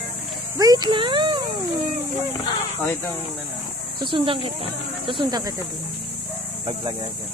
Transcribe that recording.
Wait lang. Oh, ito ano. Susundan kita. Susundan kita dun. Paglagay.